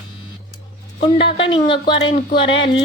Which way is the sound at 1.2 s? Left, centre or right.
Centre.